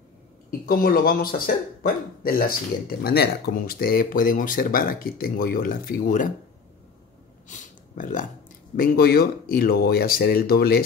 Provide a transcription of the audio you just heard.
¿Y cómo lo vamos a hacer? Bueno, de la siguiente manera. Como ustedes pueden observar, aquí tengo yo la figura, ¿verdad? Vengo yo y lo voy a hacer el doblez.